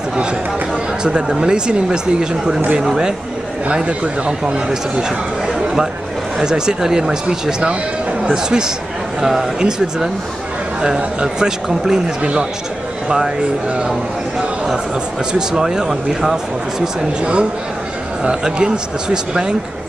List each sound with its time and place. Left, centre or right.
1.4 s a man's voice: centre
3.7 s a man's voice: right
6.4 s a man's voice: centre
12.2 s speech: right
15.9 s speech: centre
17.2 s a man's voice: right